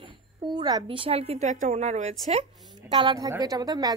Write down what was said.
পুরা বিশাল কিন্তু একটা ওড়না রয়েছে। কালার থাকবে এটার মধ্যে।